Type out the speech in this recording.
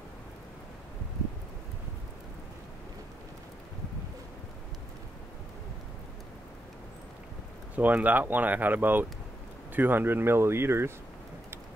So in that one I had about 200 milliliters.